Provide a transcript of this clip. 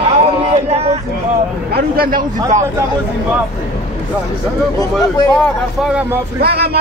Karuta ku Zimbabwe. Faka, faka, Mafrika. Faka.